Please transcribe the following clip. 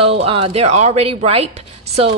So they're already ripe. So